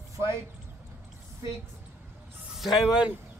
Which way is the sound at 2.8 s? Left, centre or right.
Centre.